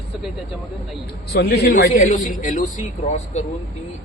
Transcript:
काही त्याच्यामध्ये नाहीये. संदेश माहिती LOC cross करून ती.